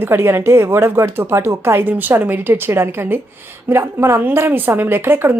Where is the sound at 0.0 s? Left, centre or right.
Right.